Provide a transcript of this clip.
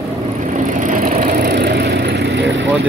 पेड़ पौधे।